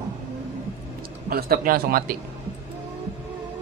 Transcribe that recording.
Kalau stop dia langsung mati.